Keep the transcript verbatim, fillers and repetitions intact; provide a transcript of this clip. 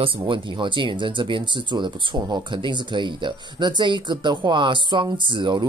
有什么问题哈，建远征这边是做的不错哈，肯定是可以的。那这一个的话，双子哦，如。